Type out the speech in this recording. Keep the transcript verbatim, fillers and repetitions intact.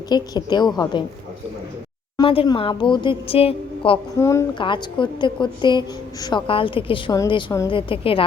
খেতেও হবে। আমাদের মা বউদের যে কখন কাজ করতে করতে সকাল থেকে সন্ধে, সন্ধে থেকে রাত।